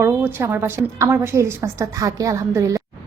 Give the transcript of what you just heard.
হচ্ছে আমার বাসায় ইলিশ মাছটা থাকে আলহামদুলিল্লাহ।